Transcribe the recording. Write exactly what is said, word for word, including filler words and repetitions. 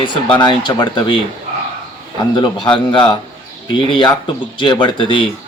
కేసులు బనాయించబడతవి. అందులో భాగంగా PD act book చేయబడుతుంది.